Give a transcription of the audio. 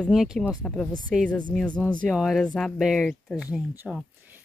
Eu vim aqui mostrar pra vocês as minhas 11 horas abertas, gente, ó.